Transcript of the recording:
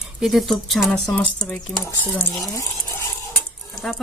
इथे तूप छान असं मस्तपैकी मिक्स झालेलं आहे. आता आपण